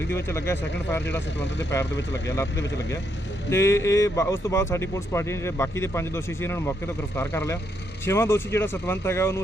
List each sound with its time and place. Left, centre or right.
0.1 s speech: centre
1.9 s speech: left
3.5 s speech: centre